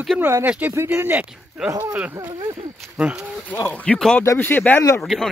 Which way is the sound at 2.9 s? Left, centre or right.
Centre.